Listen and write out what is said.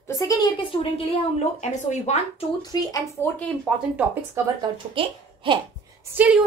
तो second year के student के लिए हम लोग MSOE 1, 2, 3 and 4 के important topics cover कर चुके हैं। Still you